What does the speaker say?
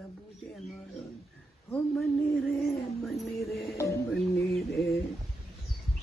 ಪೂಜೆ ಮಾಡೋಣ. ಹೋ ಬನ್ನಿರೇ ಬನ್ನಿರೇ ಬನ್ನಿರೇ.